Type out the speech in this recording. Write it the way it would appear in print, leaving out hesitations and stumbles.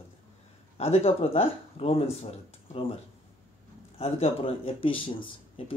அதுக்கப்புறம் தான் ரோமன்ஸ் வருது, ரோமர். அதுக்கப்புறம் எபிஷியன்ஸ்.